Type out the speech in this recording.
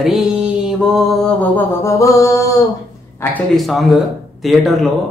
Actually ఈ song థియేటర్లో.